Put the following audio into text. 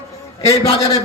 এই বাজারে।